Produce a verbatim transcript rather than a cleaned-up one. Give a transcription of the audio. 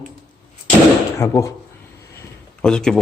하고 어저께.